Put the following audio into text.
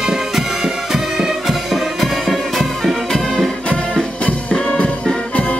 (no speech)